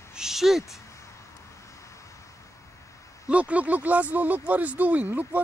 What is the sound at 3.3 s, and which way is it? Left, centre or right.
Speech, right.